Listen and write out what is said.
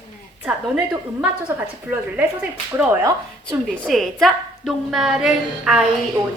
자, 너네도 음 맞춰서 같이 불러줄래? 선생님 부끄러워요. 준비 시작. 녹마른 아이.